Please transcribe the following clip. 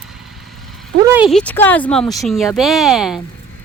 Burayı hiç kazmamışsın ya ben.